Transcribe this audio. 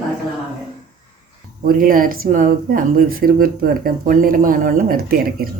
பார்க்கலாம் வாங்க. 1 கிலோ அரிசி மாவுக்கு 50 சிறுபருப்பு வறுக்க பொன்னிறமாக ஆனோடனே வறுத்து இறக்கிடலாம்.